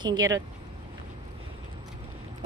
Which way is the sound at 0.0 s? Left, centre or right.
Centre.